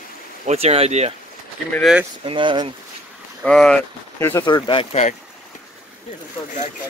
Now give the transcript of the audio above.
What's your idea? Give me this, and then, here's a third backpack. Here's a third backpack.